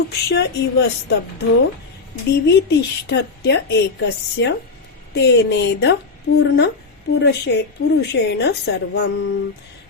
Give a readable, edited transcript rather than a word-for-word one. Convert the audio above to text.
वृक्ष इव स्तब्धो दिवि तिष्ठत्य एकस्य तेनेद पूर्ण पुरुषेण सर्वम.